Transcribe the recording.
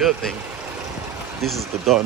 Building. This is the door.